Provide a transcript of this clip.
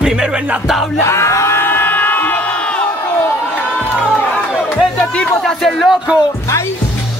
Primero en la tabla. Este tipo se hace loco.